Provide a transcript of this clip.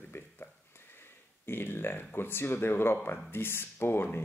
Libertà. Il Consiglio d'Europa dispone